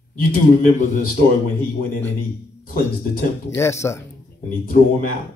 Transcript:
You do remember the story when he went in and he cleansed the temple? Yes, sir. And he threw them out.